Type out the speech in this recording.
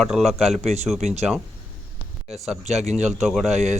వాటర్లో కలిపి చూపించాం. సబ్జా గింజలతో కూడా.